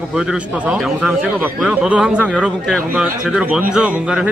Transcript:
보여드리고 싶어서 영상 찍어봤고요. 저도 항상 여러분께 뭔가 제대로 먼저 뭔가를.